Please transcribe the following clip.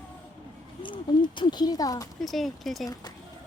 엄청 길다. 그지, 길지.